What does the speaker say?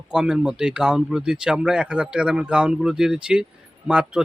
কমের মধ্যে এই গাউনগুলো দিচ্ছি আমরা 1000 টাকা দামের গাউনগুলো দিয়ে দিচ্ছি মাত্র।